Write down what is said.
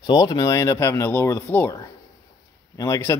So ultimately I end up having to lower the floor. And like I said,